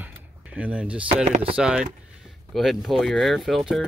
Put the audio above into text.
And then just set it aside. Go ahead and pull your air filter.